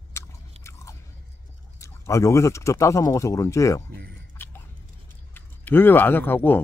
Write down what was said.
아, 여기서 직접 따서 먹어서 그런지 되게 아삭하고.